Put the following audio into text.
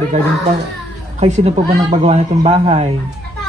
Regarding po, kay sino po ba nagpagawa nitong bahay?